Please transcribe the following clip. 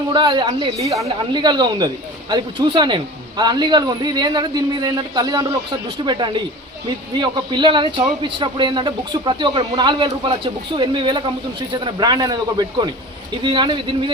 కూడా అది అన్లీగల్గా ఉంది. అది ఇప్పుడు చూసాను నేను, అది అన్లీగల్గా ఉంది. ఇది ఏంటంటే దీని మీద ఏంటంటే తల్లిదండ్రులు ఒకసారి దృష్టి పెట్టండి. మీ మీ యొక్క పిల్లలని చదివించినప్పుడు ఏంటంటే బుక్స్ ప్రతి ఒక్కరు 4,000 రూపాయలు వచ్చే బుక్స్ 8,000కు అమ్ముతుంది శ్రీ చైతన్య బ్రాండ్ అనేది ఒక పెట్టుకొని. ఇది కానీ దీని మీద.